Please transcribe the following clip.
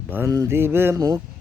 বান্দিবে মুখ।